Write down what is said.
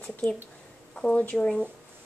To keep cool during.